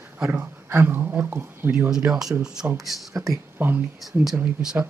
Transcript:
र हाम्रो अर्को भिडियो हजुरले असोज 24 गते पाउने रहेको छ।